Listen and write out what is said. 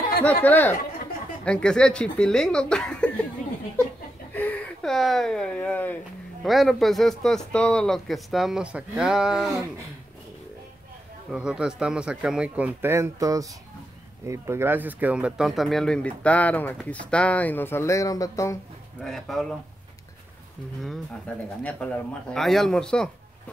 No creo. Aunque sea chipilín, no. Ay, ay, ay. Bueno, pues esto es todo lo que estamos acá. Nosotros estamos acá muy contentos. Y pues gracias que don Betón también lo invitaron. Aquí está y nos alegra, don Betón. Gracias, Pablo. Hasta le gané por el almuerzo. Ah, ya almorzó.